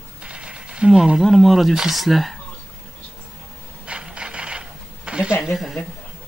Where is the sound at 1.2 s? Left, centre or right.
Centre.